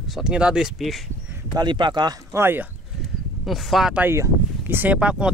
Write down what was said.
Só tinha dado esse peixe. Dali pra cá. Aí, ó. Um fato aí, ó. Que sempre acontece.